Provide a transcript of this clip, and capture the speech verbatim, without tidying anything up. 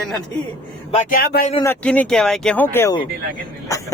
નથી. બાકી આ ભાઈનું નક્કી નહીં કહેવાય કે શું કેવું. લાગે ને.